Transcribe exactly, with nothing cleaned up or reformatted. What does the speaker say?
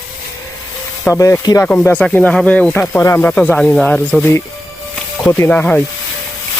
তবে কীরকম বেচা কিনা হবে উঠার পরে আমরা তো জানি না, আর যদি ক্ষতি না হয়।